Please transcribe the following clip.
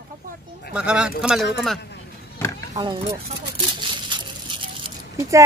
มาเข้ามาเข้ามาเร็วเข้ามา อะไรนะลูก พี่แจ